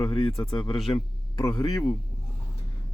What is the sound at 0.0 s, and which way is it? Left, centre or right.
Speech, left.